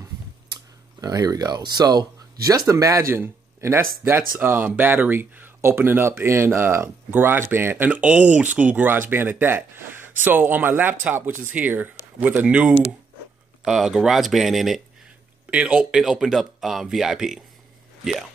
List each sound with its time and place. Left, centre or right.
1.0 s speech: right
3.1 s speech: right; by 14.8 s centre
15.5 s speech: centre